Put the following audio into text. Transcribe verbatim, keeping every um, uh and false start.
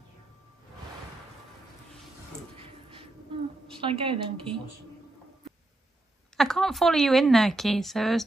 Oh, shall I go then, Key? I can't follow you in there, Key, so there's